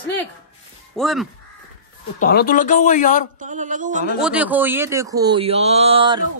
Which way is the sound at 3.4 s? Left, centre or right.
Right.